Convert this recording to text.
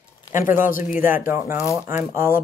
And for those of you that don't know, I'm all